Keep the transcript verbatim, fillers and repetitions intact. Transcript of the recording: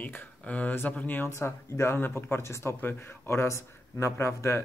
Zapewniająca idealne podparcie stopy oraz naprawdę